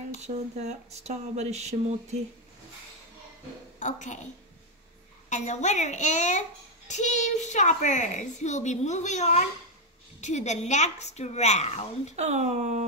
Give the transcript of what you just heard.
Show the strawberry smoothie. Okay. And the winner is Team Shoppers, who will be moving on to the next round. Oh.